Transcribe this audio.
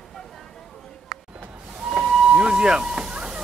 Museum.